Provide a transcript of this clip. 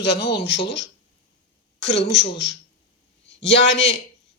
Da ne olmuş olur? Kırılmış olur. Yani.